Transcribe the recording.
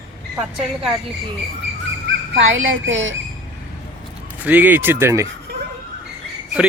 పచ్చళ్ళ కాటికి కాయలు అయితే ఫ్రీగా ఇచ్చిద్దండి. ఫ్రీ.